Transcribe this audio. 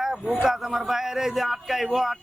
বুকাস আমার বাইরে যে আটকাইবো।